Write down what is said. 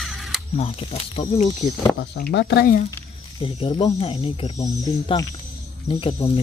Nah, kita stop dulu, kita pasang baterainya. Gerbongnya ini gerbong bintang. Ini gerbong.